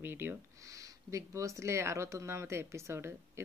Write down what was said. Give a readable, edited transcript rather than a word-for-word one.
Video. Big ബോസിലെ 61-ാമത്തെ episode.